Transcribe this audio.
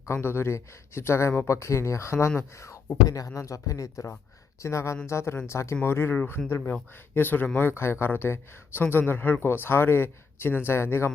강도들이 십자가에 못 박히니 하나는 우편에 하나는 좌편에 있더라. 지나가는 자들은 자기 머리를 흔들며 예수를 모욕하여 가로되 성전을 헐고 사흘에 지는 자야, 네가.